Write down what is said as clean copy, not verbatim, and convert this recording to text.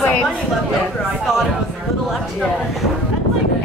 Money left over. I thought it was a little extra.